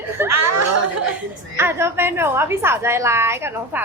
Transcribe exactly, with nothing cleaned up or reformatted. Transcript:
เออยังไงขึ้นสิ อาจจะเป็นแบบว่าพี่สาวใจร้ายกับน้องสาว